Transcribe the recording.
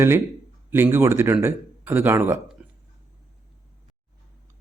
Link കൊടുത്തിട്ടുണ്ട്, അത് കാണുക.